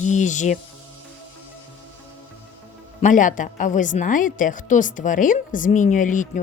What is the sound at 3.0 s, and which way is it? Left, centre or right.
A woman's voice, left.